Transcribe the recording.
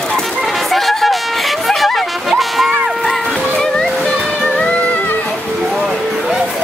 すごい。